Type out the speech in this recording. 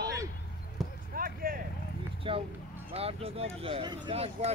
I chciał bardzo dobrze. Tak właśnie.